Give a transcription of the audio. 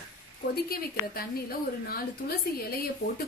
கொதிக்க வைக்கிற தண்ணியில ஒரு 4 துளசி இலைய போட்டு.